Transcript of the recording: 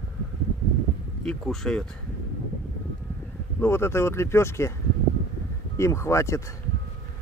И кушают. Ну вот этой вот лепешки им хватит.